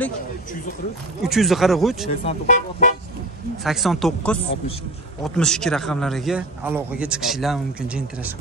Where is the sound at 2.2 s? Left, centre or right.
Centre.